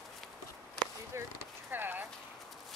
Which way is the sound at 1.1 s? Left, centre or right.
Right.